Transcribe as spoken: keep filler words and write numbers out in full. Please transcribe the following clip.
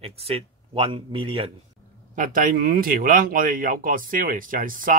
exceed one million。嗱，第五條啦，我哋有個 series 就係三。